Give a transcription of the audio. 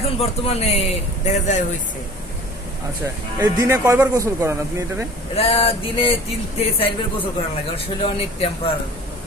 এখন বর্তমানে দেখা যায় হয়েছে। আচ্ছা, এই দিনে কয়বার গোসল করান আপনি এটারে? এরা দিনে 3 থেকে 4 বার গোসল করার লাগে, ওর শরীরে অনেক টেম্পার।